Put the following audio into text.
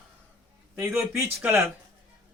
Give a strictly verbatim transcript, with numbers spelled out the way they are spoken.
இது ஒரு peach colour.